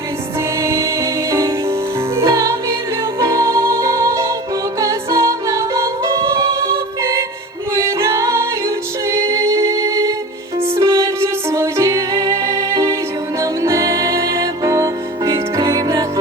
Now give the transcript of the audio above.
Хресті. Нам він любов показав на Голгофі, вмираючи, смертю своєю нам небо відкрив на.